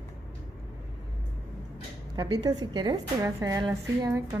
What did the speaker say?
Papito, si querés, te vas allá a la silla, ve con